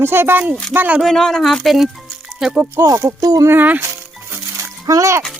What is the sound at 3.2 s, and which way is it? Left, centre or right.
Speech, right.